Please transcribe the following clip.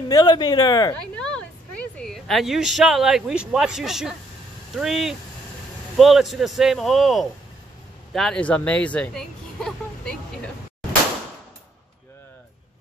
Millimeter. I know, it's crazy. And you shot like, we watched you shoot 3 bullets through the same hole. That is amazing. Thank you. Thank you. Good.